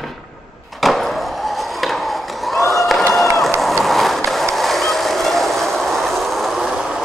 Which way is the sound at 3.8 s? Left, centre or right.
Centre.